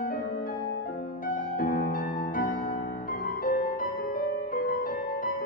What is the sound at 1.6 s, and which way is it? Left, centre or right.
Music, left.